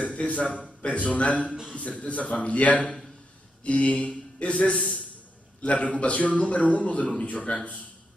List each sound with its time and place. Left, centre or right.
0.0 s a man's voice: left